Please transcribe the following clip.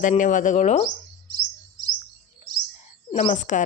ಧನ್ಯವಾದಗಳು. ನಮಸ್ಕಾರ.